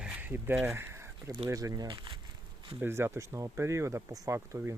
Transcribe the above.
Іде приближення безвзяточного періоду. По факту він.